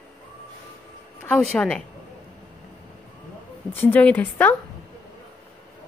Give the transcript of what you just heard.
아우, 시원해. 진정이 됐어?